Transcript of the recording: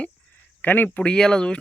కానీ ఇప్పుడు ఇవాళ చూసిన.